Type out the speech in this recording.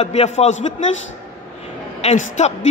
Bear false witness, and stop.